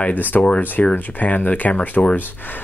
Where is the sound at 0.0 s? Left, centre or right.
Left.